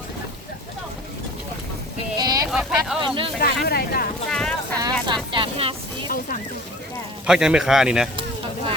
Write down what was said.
แกง ไปผัด ไปนึ่ง จานเท่าไหร่จ้ะ สามจาน 50 เอาสามจาน ผักหยังแม่ค้าอันนี้นะ? ผักหว